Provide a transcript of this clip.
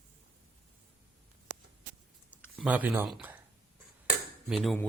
มาพี่น้อง เมนูหมู